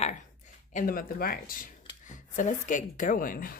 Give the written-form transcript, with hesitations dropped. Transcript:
In the month of March. So let's get going.